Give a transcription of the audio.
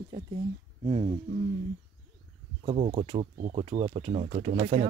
Tena. Kwa hivyo uko tu hapa tu na watoto unafanya.